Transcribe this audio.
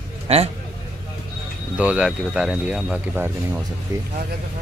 हैं 2000 की बता रहे हैं भैया, बाकी बार्गेनिंग हो सकती है।